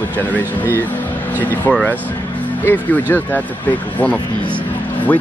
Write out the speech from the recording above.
Generation here, GT4 RS. If you just had to pick one of these, which